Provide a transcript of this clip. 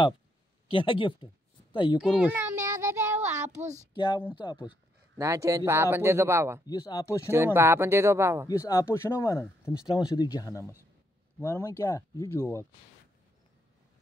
کیٛاہ گِفٹ؟ تہٕ یہِ کوٚر وٕچھ۔ مےٚ دَپیٛاو اَپُز۔ کیٛاہ ووٚنُتھ اَپُز؟ نہ، چٲنۍ پاپَن تہِ دوٚپ اَوا۔ یُس اَپُز چھُنہ چٲنۍ پاپَن تہِ دوٚپ اَوا۔ یُس اَپُز چھُنہ وَنان، تٔمِس ترٛاوان سیوٚدُے جہنمس۔ وَن وۄنۍ کیٛاہ؟ یہِ چھُ جوک۔